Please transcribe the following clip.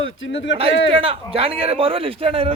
ಅಣ್ಣ, ಇಷ್ಟೇ ಅಣ್ಣ, ಜಾಣಗೆರೆ ಬೋರ್ವೆಲ್ ಇಷ್ಟೇ ಅಣ್ಣ ಇರೋದು.